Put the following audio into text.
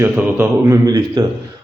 Yataq otağı ümumilikdə.